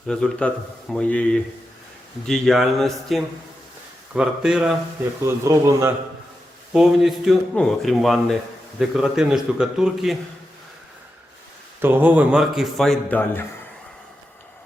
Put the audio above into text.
Результат моєї діяльності. Квартира, яка зроблена повністю, ну, окрім ванни, декоративної штукатурки торгової марки Файдаль.